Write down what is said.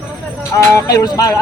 Kay Rosmar.